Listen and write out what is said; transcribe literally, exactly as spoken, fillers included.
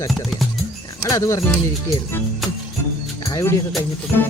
കച്ചറിയാണ്. ഞങ്ങളത് പറഞ്ഞിങ്ങനെ ഇരിക്കുകയായിരുന്നു. ചായ കുടിയൊക്കെ കഴിഞ്ഞപ്പോൾ പിന്നെ.